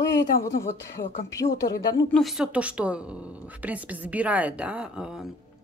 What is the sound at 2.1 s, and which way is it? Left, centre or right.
Speech, centre.